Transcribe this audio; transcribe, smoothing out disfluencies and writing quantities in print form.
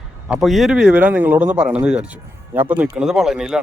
അപ്പോൾ ഈ ഒരു വിവരം നിങ്ങളോടൊന്ന് പറയണമെന്ന് വിചാരിച്ചു. ഞാൻ ഇപ്പോൾ നിൽക്കുന്നത് പളനിയിലാണ്.